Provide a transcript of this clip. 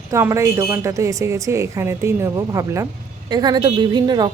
তো আমরা এই দোকানটাতে এসে গেছি, এখানেতেই নেবো ভাবলাম। এখানে তো বিভিন্ন রকম।